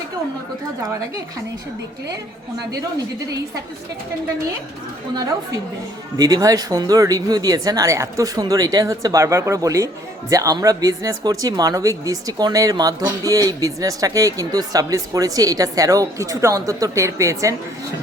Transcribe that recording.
থেকে অন্য কোথাও যাওয়ার আগে এখানে এসে দেখলে ওনাদেরও নিজেদের এই স্যাটিসফ্যাকশনটা নিয়ে ওনারাও ফিরবেন। দিদিভাই সুন্দর রিভিউ দিয়েছেন, আর এত সুন্দর, এটাই হচ্ছে বারবার করে বলি যে আমরা বিজনেস করছি মানবিক দৃষ্টিকোণের মাধ্যম দিয়ে এই বিজনেসটাকে কিন্তু স্টাবলিশ করেছি। এটা স্যারও কিছুটা অন্তত টের পেয়েছেন।